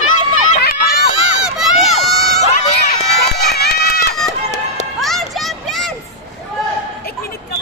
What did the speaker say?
एक मिनट।